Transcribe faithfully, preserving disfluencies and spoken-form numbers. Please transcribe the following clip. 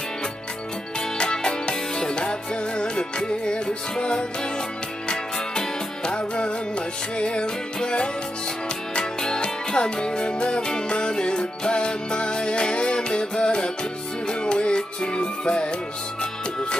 And I've done a bit of smuggling, I run my share of grass. I made enough money to buy Miami, but I pissed it away too fast. It was